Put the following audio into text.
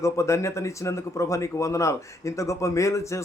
గొప్ప ధన్యతనిచ్చినందుకు ప్రభా నీకు వందనాలు. ఇంత గొప్ప మేలు.